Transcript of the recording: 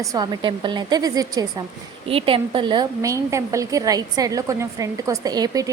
స్వామి టెంపుల్ని అయితే విజిట్ చేసాం. ఈ టెంపుల్ మెయిన్ టెంపుల్కి రైట్ సైడ్లో కొంచెం ఫ్రంట్కి వస్తే ఏపీటీ.